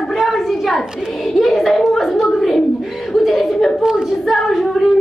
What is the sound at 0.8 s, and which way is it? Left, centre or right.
Hands, centre.